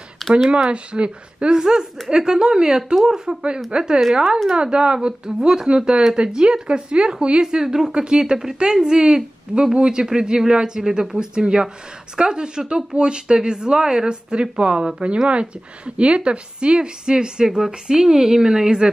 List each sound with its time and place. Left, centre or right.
0.5 s speech: right
1.6 s a woman's voice: centre